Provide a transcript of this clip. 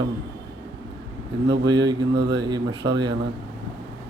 ഇന്ന് ഉപയോഗിക്കുന്നത് ഈ മെഷീനറിയാണ്.